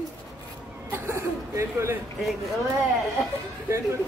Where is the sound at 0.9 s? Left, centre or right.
Right.